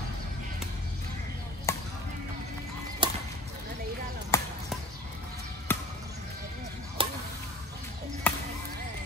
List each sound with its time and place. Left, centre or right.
1.7 s basketball bounce: centre
3.0 s chop: centre
4.3 s basketball bounce: centre
5.7 s basketball bounce: centre
7.0 s a sound: centre
8.3 s music: centre